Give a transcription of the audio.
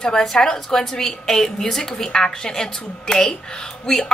The title is going to be a music reaction, and today we